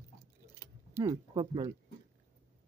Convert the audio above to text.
Peppermint.